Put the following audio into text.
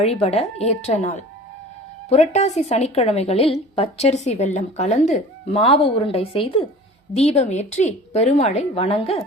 வழிபட ஏற்ற நாள். புரட்டாசி சனிக்கிழமைகளில் பச்சரிசி வெல்லம் கலந்து மாவு உருண்டை செய்து தீபம் ஏற்றி பெருமாளை வணங்க.